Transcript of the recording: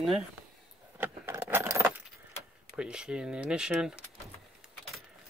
In there. Put your key in the ignition.